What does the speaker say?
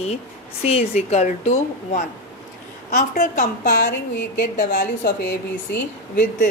C is equal to 1. After comparing, we get the values of A, B, C with